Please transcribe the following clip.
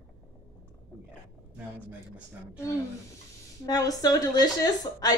Yeah, that one's making my stomach turn a little. That was so delicious. I